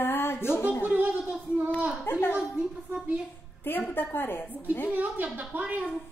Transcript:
Eu tô curioso, eu tô assim, ó, curiosinho pra saber. Tempo da quaresma, O que que é o tempo da quaresma?